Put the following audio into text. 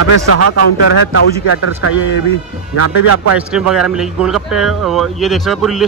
यहाँ पे सहा काउंटर है ताऊजी कैटर्स का, ये भी यहाँ पे भी आपको आइसक्रीम वगैरह मिलेगी, गोलगप्पे, ये देख सकते हो पूरी।